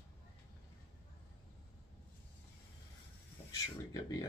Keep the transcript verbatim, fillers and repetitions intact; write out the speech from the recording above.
Make sure we get the